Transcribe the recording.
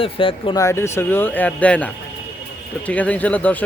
Fake কোনো আইডির ছবিও অ্যাড দেয় না। তো ঠিক আছে ইনশাল্লাহ দর্শক।